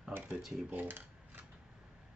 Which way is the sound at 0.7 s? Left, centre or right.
Right.